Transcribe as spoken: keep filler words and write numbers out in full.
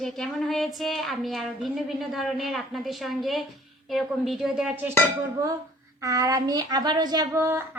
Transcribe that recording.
যে কেমন হয়েছে। আমি আরও ভিন্ন ভিন্ন ধরনের আপনাদের সঙ্গে এরকম ভিডিও দেওয়ার চেষ্টা করব। আর আমি আবারও যাব।